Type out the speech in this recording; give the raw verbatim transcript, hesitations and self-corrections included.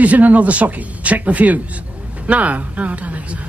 Is in another socket. Check the fuse. No, no, I don't think so.